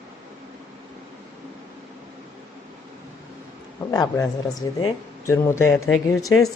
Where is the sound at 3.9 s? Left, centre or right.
Centre.